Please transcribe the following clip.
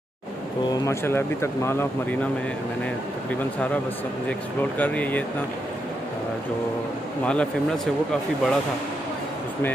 तो माशाल्लाह अभी तक मॉल ऑफ मरीना में मैंने तकरीबन सारा बस मुझे एक्सप्लोर कर रही है। ये इतना जो मॉल ऑफ एमिरेट्स है वो काफ़ी बड़ा था, उसमें।